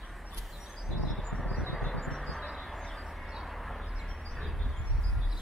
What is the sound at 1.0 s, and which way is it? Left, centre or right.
Vehicle, centre.